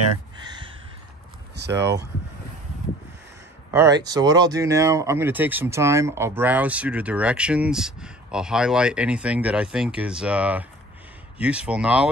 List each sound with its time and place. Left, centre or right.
0.5 s a sound: centre
1.6 s speech: right
3.7 s speech: centre